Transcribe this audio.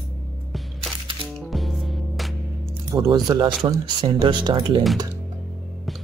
What was the last one? Center start length.